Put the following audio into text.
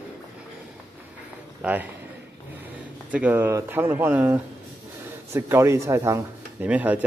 来，这个汤的话呢，是高丽菜汤，里面还加。